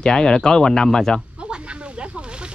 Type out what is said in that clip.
Trái rồi nó có quanh năm hay sao? Có quanh năm luôn, để không phải có.